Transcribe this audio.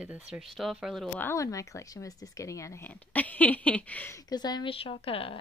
the thrift store for a little while when my collection was just getting out of hand. Because I'm a shocker.